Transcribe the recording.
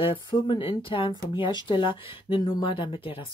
firmenintern vom Hersteller eine Nummer, damit er das